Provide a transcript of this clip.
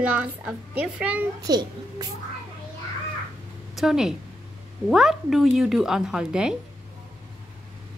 Lots of different things. Tony, what do you do on holiday?